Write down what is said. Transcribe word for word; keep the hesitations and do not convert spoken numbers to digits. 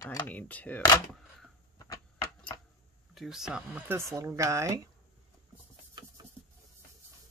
I need to do something with this little guy.